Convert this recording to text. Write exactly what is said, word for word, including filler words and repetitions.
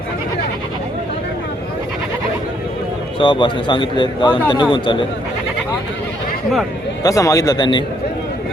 सव्वा पाचने सांगितले दादा, ते निघून चालले. कसा मागितला त्यांनी?